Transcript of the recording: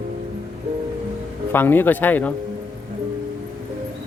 ฝั่งนี้ก็ใช่เนาะ